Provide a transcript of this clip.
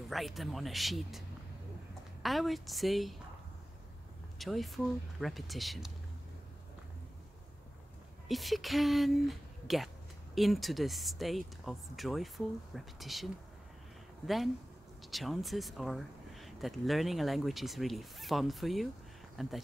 Write them on a sheet. I would say joyful repetition. If you can get into the state of joyful repetition, then chances are that learning a language is really fun for you and that